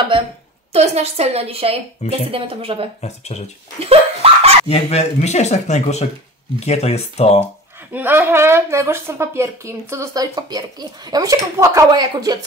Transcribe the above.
To jest nasz cel na dzisiaj. Ja chcę diamentowe żaby. Ja chcę przeżyć. Jakby myślę, że tak najgorsze G to jest to. Aha, najgorsze są papierki. Co dostałeś papierki? Ja bym się popłakała jako dziecko.